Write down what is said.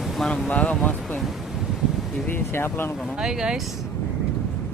మనం బాగా మోసపోయాం. ఇది చేపలు అనుకున్నాం. Hi guys.